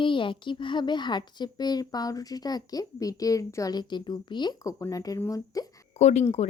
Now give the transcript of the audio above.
এই একইভাবে হার্ট শেপের পাউরুটিটাকে বিটের জলেতে ডুবিয়ে কোকোনাটের মধ্যে কোডিং করে।